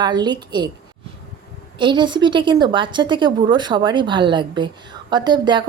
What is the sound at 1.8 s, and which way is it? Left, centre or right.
A woman's voice, centre.